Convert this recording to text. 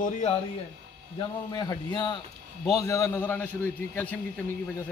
आ रही है, जानवरों में हड्डियाँ बहुत ज़्यादा नज़र आना शुरू हुई थी कैल्शियम की कमी की वजह से।